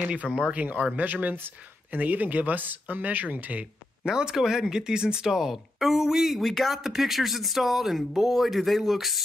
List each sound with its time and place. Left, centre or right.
0.0 s speech: right
4.1 s speech: centre